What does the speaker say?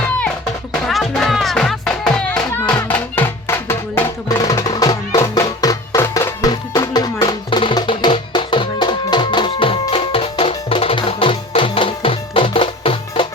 খুব কষ্ট লাগছে। মা গো, শুধু বললে তোমার এরকম সন্তানদের ভুল ত্রুটিগুলো মার্জনা করে সবাইকে হাসি খুশি রাখো। আবার ভালো থেকো তুমি।